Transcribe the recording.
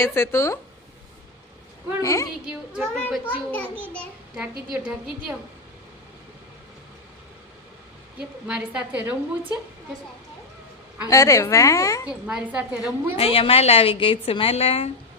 છે તું? કોણ ઊંઘી ગયું? છોટું બચ્ચું. ઢાંકી દ્યો, ઢાંકી દ્યો. કે મારી સાથે રમવું છે? અરે વાહ. કે મારી સાથે રમવું છે? અહીંયા માલા આવી ગઈ છે, માલા.